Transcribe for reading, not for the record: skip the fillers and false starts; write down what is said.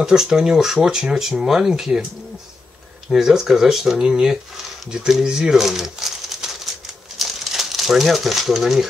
На то, что они уж очень-очень маленькие, нельзя сказать, что они не детализированы. Понятно, что на них